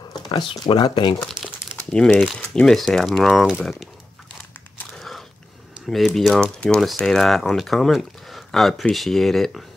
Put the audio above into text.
That's what I think. You may say I'm wrong, but maybe you want to say that on the comment. I appreciate it.